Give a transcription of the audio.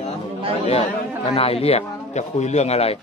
ไปแล้วทนายเรียกจะคุยเรื่องอะไร